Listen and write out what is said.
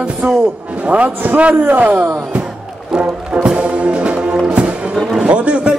Аджарія! Один з